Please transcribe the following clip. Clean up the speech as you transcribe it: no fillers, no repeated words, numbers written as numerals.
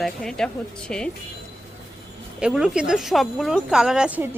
দেখেন এটা হচ্ছে, এগুলো কিন্তু সবগুলোর কালার আছে।